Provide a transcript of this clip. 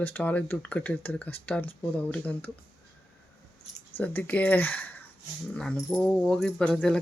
ಸ್ಟಾಲಿಗೆ ದುಡ್ಡು ಕಟ್ಟಿರ್ತಾರೆ, ಕಷ್ಟ ಅನಿಸ್ಬೋದು ಅವರಿಗಂತೂ. ಸದ್ಯಕ್ಕೆ ನನಗೂ ಹೋಗಿ ಬರೋದೆಲ್ಲ.